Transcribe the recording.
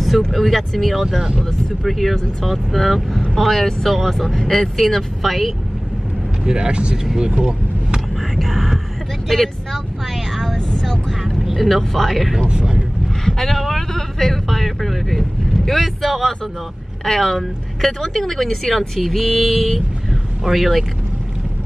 Super. We got to meet all the superheroes and talk to them. Oh, it was so awesome. And then seeing them fight. Yeah, the action scenes were really cool. Oh my god. But there was no fire. I was so happy. No fire. No fire. I know, I wanted to play with fire in front of my face. It was so awesome though. Cause it's one thing like when you see it on TV, or you're like